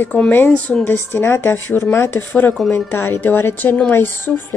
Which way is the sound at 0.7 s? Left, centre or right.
Centre.